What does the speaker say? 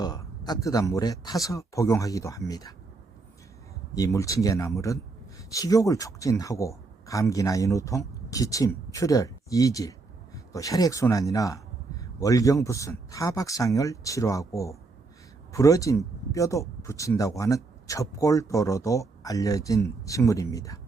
따뜻한 물에 타서 복용하기도 합니다. 이 물칭개나물은 식욕을 촉진하고 감기나 인후통, 기침, 출혈, 이질, 또 혈액순환이나 월경불순, 타박상을 치료하고 부러진 뼈도 붙인다고 하는 접골도로도 알려진 식물입니다.